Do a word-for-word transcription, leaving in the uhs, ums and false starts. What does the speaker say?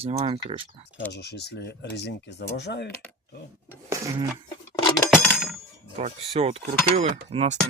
Знімаємо кришку. Кажу, що якщо резинки заважають, то Угу. Так, все, открутили. У нас там.